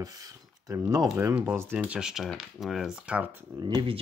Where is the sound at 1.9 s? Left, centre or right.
Centre.